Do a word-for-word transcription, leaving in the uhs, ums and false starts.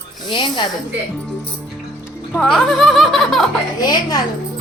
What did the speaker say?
ఏం కాదు, ఏం కాదు.